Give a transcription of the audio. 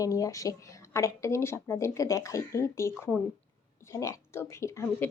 নিয়ে আসে। আর একটা জিনিস আপনাদেরকে দেখাই, এই দেখুন এখানে এত ভিড়, আমি তো।